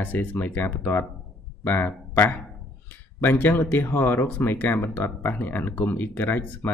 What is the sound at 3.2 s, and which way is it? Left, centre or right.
Speech, left.